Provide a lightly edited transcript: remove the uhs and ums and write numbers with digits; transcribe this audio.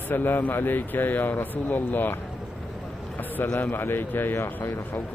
Assalomu alayka ya Rasululloh. Assalomu alayka ya xayr xalq.